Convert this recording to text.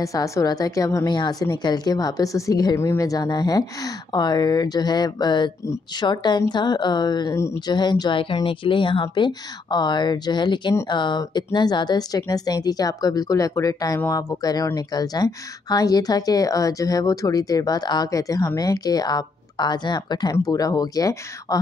एहसास हो रहा था कि अब हमें यहाँ से निकल के वापस उसी गर्मी में जाना है। और जो है शॉर्ट टाइम था जो है एंजॉय करने के लिए यहाँ पे, और जो है लेकिन इतना ज़्यादा स्ट्रिक्टनेस नहीं थी कि आपका बिल्कुल एक्यूरेट टाइम हो, आप वो करें और निकल जाएं। हाँ, ये था कि जो है वो थोड़ी देर बाद आ गए थे हमें कि आप आ जाएं, आपका टाइम पूरा हो गया है। और।